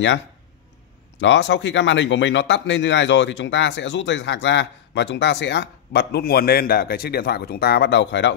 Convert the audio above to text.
Nhá. Đó, sau khi cái màn hình của mình nó tắt lên như này rồi thì chúng ta sẽ rút dây sạc ra và chúng ta sẽ bật nút nguồn lên để cái chiếc điện thoại của chúng ta bắt đầu khởi động.